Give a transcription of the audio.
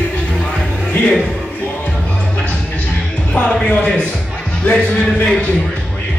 Yeah. Follow me on this. Legend in the making.